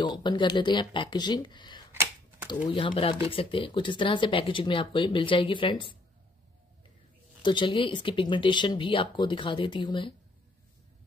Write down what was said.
Open कर लेते हैं पैकेजिंग। तो यहाँ पर आप देख सकते हैं कुछ इस तरह से पैकेजिंग में आपको ये मिल जाएगी फ्रेंड्स। तो चलिए इसकी पिगमेंटेशन भी आपको दिखा देती हूँ मैं।